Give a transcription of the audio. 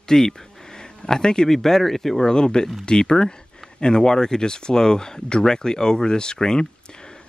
Deep. I think it'd be better if it were a little bit deeper and the water could just flow directly over this screen.